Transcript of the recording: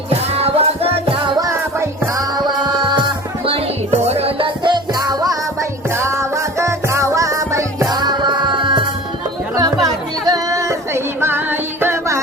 घ्यावा ग घ्यावा बाई घ्यावा, मणी दोरल ते घ्यावा बाई घ्यावा ग घ्यावा बाई घ्यावा. बाती ग सई माई ग.